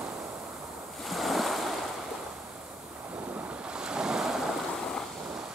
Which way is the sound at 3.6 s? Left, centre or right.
Centre.